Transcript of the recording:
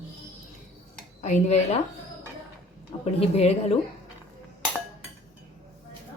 ऐन वेळेला आपण ही भेळ घालू.